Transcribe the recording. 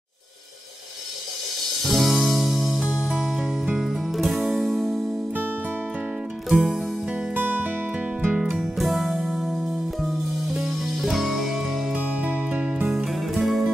(no speech)